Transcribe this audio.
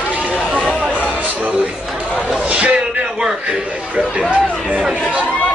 Slowly, Jail Network. Daylight crept in through the bandages.